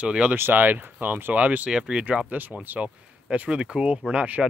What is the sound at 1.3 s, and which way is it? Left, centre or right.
Speech, right.